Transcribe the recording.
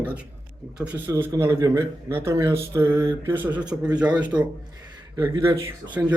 To wszyscy doskonale wiemy. Natomiast pierwsza rzecz, co powiedziałeś, to jak widać sędzia